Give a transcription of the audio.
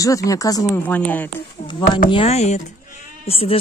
От меня козлом воняет. Воняет. Если даже